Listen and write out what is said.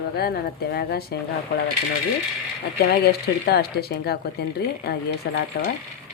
ಇವಾಗ ನಾನು ತೆವ್ಯಾಗ ಶೇಂಗಾ ಹಾಕೊಳಕತ್ತೀನಿ ನೋಡ್ರಿ. ತೆವ್ಯಾಗ ಎಷ್ಟು ಹಿಡಿತಾವ ಅಷ್ಟೇ ಶೇಂಗಾ ಹಾಕೋತೀನಿ ರೀ. ಏ ಸಲ ಆತವ.